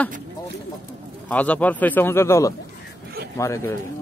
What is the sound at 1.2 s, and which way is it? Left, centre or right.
Speech, centre.